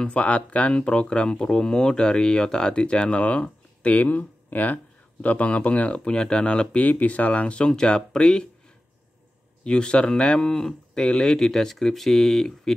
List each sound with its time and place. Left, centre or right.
0.0 s speech: left
6.8 s speech: left; by 8.5 s centre
9.7 s speech: centre